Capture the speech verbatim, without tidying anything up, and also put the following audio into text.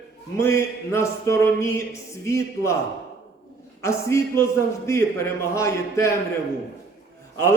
Ми на стороні світла, а світло завжди перемагає темряву. Але